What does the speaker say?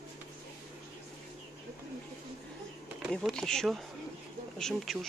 И вот еще жемчужина.